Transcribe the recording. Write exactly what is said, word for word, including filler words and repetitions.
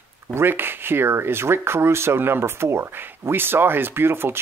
Rick here is Rick Caruso number four. We saw his beautiful